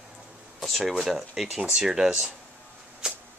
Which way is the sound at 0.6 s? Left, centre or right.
Centre.